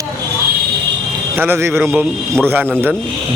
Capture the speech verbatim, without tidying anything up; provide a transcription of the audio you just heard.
நல்லதை விரும்பும் முருகானந்தன்.